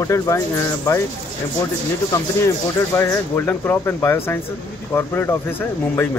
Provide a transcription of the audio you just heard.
Imported by import, ये जो company है इम्पोर्टेड बाय है Golden Crop and Bioscience, corporate office है मुंबई में।